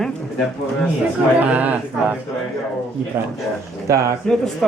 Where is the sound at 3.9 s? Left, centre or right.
Right.